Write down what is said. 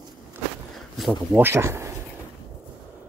It's like a washer.